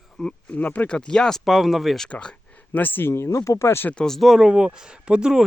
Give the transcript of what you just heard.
Наприклад, я спав на вишках на сіні. Ну, по-перше, то здорово. По-друге,